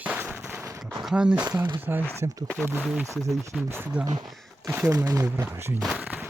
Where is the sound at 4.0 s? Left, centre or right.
Centre.